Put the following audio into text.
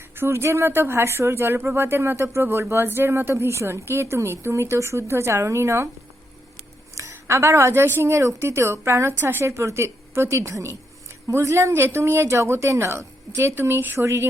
সূর্যের মতো ভাস্বর, জলপ্রপাতের মতো প্রবল, বজ্রের মতো ভীষণ, কে তুমি? তুমি তো শুদ্ধ চারণী নও। আবার অজয় সিংহের উক্তিতেও প্রাণোচ্ছ্বাসের প্রতিধ্বনি। বুঝলাম যে তুমি এ জগতে নও, যে তুমি শরীরী।